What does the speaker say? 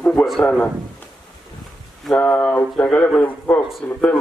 Kubwa sana, na ukiangalia kwenye mkoa wa Kusini Pemba.